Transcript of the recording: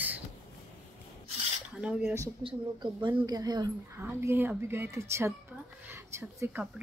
खाना वगैरह सब कुछ हम लोग का बन गया है और हम नहा लिए हैं। अभी गए थे छत पर, छत से कपड़े।